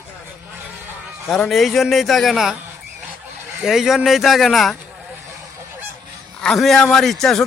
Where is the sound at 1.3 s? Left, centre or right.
Centre.